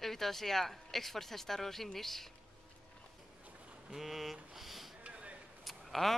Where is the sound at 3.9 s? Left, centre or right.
Centre.